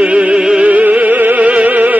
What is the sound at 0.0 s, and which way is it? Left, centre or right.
Music, right.